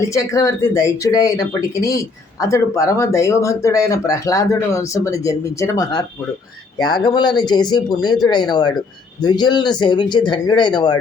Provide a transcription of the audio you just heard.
బలిచక్రవర్తి దైత్యుడే అయినప్పటికీ అతడు పరమ దైవభక్తుడైన ప్రహ్లాదుని వంశమున జన్మించిన మహాత్ముడు. యాగములను చేసి పునీతుడైనవాడు, ద్విజులను సేవించి ధన్యుడైనవాడు.